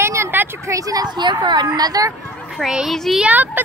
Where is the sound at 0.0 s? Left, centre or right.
Right.